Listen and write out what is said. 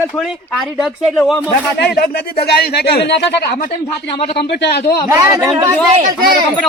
થોડી આરી ડગ છે એટલે ઓમ ઓમ ડગ નહીં, ડગ નથી, ડગાવી સાયકલ. ના થાય, આમાં ટાઈમ થાતી, અમારે તો કમ્પ્લીટ થાય. આ જો, અમારે ના, ના, ના, અમારે કમ્પ્લીટ.